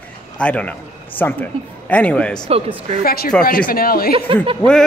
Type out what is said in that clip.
I don't know. Something. Anyways. Focus group. Fractured Friday finale. Woo!